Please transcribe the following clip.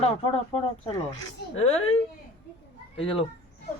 ফটাফট ফটাফট চলো। এই এই যে লো।